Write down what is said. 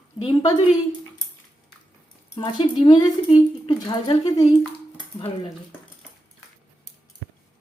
ডিম পাতুরি, মাছের ডিমের রেসিপি একটু ঝাল ঝাল খেতেই ভালো লাগে।